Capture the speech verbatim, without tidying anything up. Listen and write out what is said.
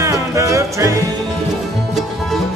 Of train.